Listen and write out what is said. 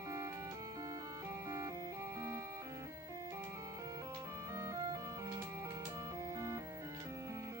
(no speech)